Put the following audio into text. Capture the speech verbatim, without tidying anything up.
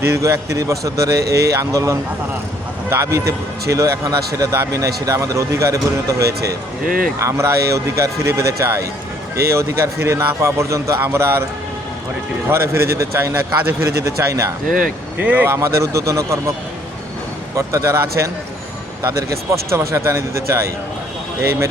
দীর্ঘ একত্রিশ বছর ধরে এই আন্দোলন দাবিতে ছিল, এখন আর সেটা দাবি নাই, সেটা আমাদের অধিকারে পরিণত হয়েছে। আমরা এই অধিকার ফিরে পেতে চাই। এই অধিকার ফিরে না পাওয়া পর্যন্ত আমরা আর ঘরে ফিরে যেতে চাই না, কাজে ফিরে যেতে চাই না। তো আমাদের ঊর্ধ্বতন কর্মকর্তা যারা আছেন তাদেরকে স্পষ্ট ভাষায় জানিয়ে দিতে চাই, এই।